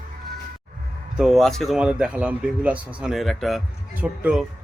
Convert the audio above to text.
তো আজকে তোমাদের দেখালাম বেহুলা শ্মশানের একটা ছোট্ট